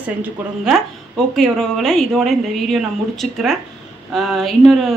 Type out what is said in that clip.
செஞ்சு கொடுங்க. ஓகே உறவுகளை, இதோட இந்த வீடியோ நான் முடிச்சுக்கிறேன். இன்னொரு